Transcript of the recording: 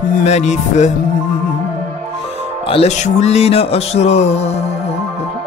ماني فاهم علاش ولينا أشرار.